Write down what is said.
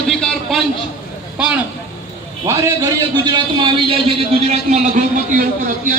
અધિકાર પંચ પણ વારે ઘડીએ ગુજરાતમાં આવી જાય છે કે ગુજરાતમાં લઘુમતીઓ ઉપર અત્યાચાર.